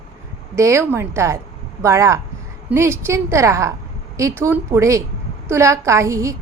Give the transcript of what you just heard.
देव म्हणतात, बाळा, निश्चिंत राहा, इथून पुढे तुला काहीही.